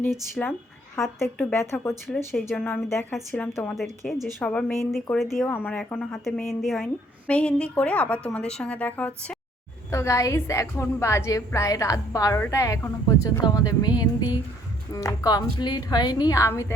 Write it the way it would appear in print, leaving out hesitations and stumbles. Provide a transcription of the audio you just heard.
নিচ্ছিলাম, হাতটা একটু ব্যথা করছিল, সেই জন্য আমি দেখাচ্ছিলাম তোমাদেরকে যে সবার মেহেন্দি করে দিয়েও আমার এখনও হাতে মেহেন্দি হয়নি। মেহেন্দি করে আবার তোমাদের সঙ্গে দেখা হচ্ছে। তো গাইস, এখন বাজে প্রায় রাত 12টা, এখনও পর্যন্ত আমাদের মেহেন্দি কমপ্লিট হয়নি। আমি তো